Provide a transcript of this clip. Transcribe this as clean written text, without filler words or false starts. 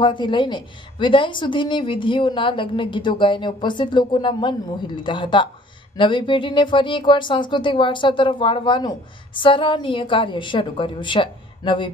થી લઈને વિદાય સુધીની વિધિઓના લગ્ન ગીતો ગાઈને ઉપસ્થિત લોકોના મન મોહી લીધા હતા. નવી પેઢીને ફરી એકવાર સાંસ્કૃતિક વારસા તરફ વાળવાનું સરાહનીય કાર્ય શરૂ કર્યું છે. નવી